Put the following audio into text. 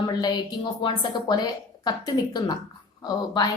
നമ്മളുടെ king of wands ഒക്കെ പോലെ കത്തി നിൽക്കുന്ന.